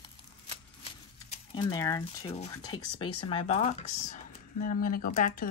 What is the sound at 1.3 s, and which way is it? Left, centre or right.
Speech, centre.